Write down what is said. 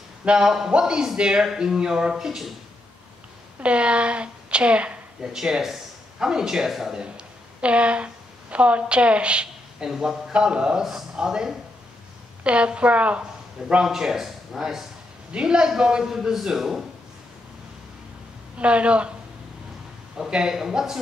Now, what is there in your kitchen? There are chairs. There are chairs. How many chairs are there? There are four chairs. And what colors are they? They are brown. They're brown chairs. Nice. Do you like going to the zoo? No, I don't. Okay, and what's your